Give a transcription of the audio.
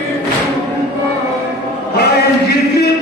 هاي.